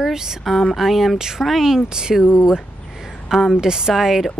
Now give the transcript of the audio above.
I am trying to decide